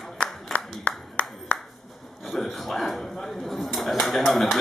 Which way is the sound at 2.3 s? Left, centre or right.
Centre.